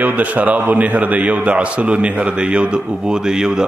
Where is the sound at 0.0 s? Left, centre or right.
Right.